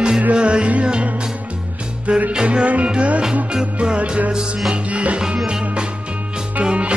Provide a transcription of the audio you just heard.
Raya terkenang daku kepada si dia.